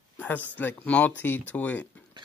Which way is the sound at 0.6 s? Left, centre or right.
Centre.